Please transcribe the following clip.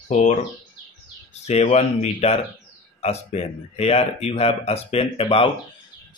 4 7 meter span. Here you have spent about